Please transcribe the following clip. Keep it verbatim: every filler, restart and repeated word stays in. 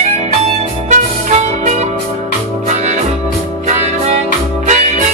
(no speech)